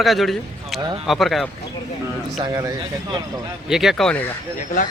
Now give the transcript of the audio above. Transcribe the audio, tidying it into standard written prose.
काय जोडीचे ऑफर काय? ऑफर? सांगा ना, 151. 1.51 आहे का?